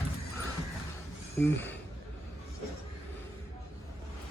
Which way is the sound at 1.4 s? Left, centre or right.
Centre.